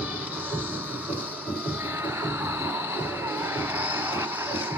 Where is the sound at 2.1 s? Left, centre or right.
Right.